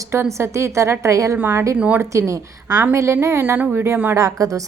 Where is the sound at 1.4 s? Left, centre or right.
Right.